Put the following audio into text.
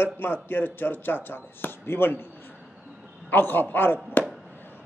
ભારતમાં અત્યારે ચર્ચા ચાલે છે, ભીવંડી, આખા ભારતમાં.